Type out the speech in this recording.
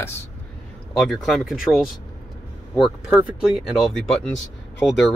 S. All of your climate controls work perfectly, and all of the buttons hold their